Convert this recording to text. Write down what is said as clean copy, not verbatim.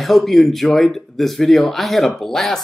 I hope you enjoyed this video. I had a blast.